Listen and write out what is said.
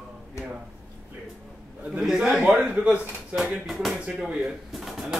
Yeah. Plate. The reason I bought it is because so people can sit over here and then.